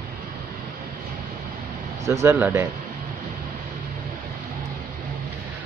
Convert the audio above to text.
Rất rất là đẹp.